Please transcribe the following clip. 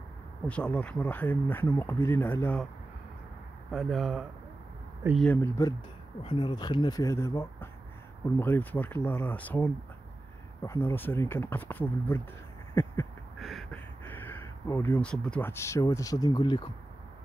وان شاء الله الرحمن الرحيم نحن مقبلين على أيام البرد، وحنا راه دخلنا فيها دابا، والمغرب تبارك الله راه سخون، وحنا راه سايرين كنقفقفوا بالبرد. واليوم صبت واحد الشوات، اش غادي نقول لكم.